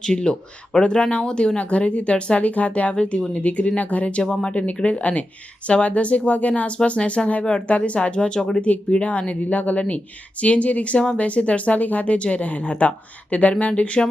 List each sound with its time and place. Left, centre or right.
0.0 s a woman's voice: left
4.2 s speech: centre
4.8 s a woman's voice: left
8.9 s a woman's voice: left